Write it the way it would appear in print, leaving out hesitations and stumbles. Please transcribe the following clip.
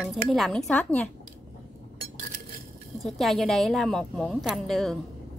Mình sẽ đi làm nước sốt nha. Mình sẽ cho vô đây là một muỗng canh đường.